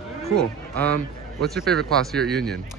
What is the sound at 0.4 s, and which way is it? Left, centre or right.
A man's voice, centre.